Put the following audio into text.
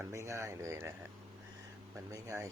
มันไม่ง่ายเลยนะฮะ มันไม่ง่าย